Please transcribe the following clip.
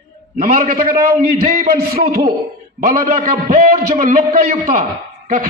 Namar kata ka daw ngi dei ban sngewthuh ba lada ka bor jong ka Lokayukta ka